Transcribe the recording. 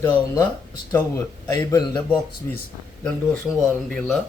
ആവുന്ന stove, ഐബെല്ലിന്റെ box piece, 2 വർഷം വാറണ്ടിയുള്ള.